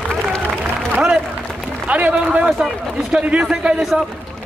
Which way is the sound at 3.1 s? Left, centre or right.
Right.